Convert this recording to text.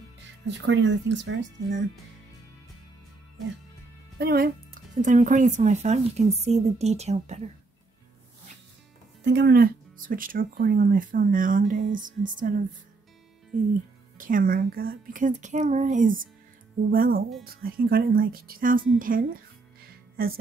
I was recording other things first, and then, yeah. Anyway, since I'm recording this on my phone, you can see the detail better. I think I'm gonna switch to recording on my phone nowadays instead of the camera I got, because the camera is well old. I think I got it in like 2010 as